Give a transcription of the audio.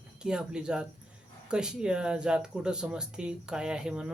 की आपली जात कशी, जात कुठं समजते, काय आहे म्हणून.